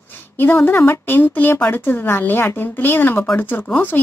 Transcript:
இதை வந்து நம்ம 10th படித்தது தான் இல்லையா? 10th இதை நம்ம படிச்சிருக்கிறோம். ஸோ